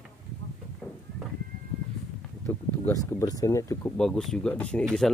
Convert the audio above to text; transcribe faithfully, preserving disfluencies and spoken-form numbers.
Untuk tugas kebersihannya cukup bagus juga di sini. Di sana.